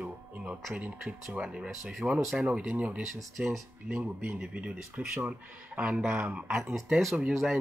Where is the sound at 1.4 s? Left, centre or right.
Centre.